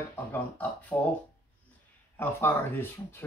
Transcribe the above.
I've gone up 4. How far it is from 2